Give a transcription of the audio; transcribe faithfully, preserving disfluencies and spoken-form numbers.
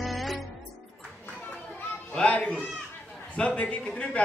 Very good. सब देखिए कितने प्यारे।